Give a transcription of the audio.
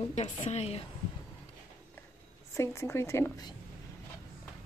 E a saia, 159.